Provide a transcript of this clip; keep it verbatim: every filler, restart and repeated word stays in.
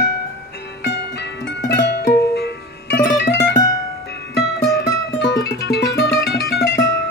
(no speech)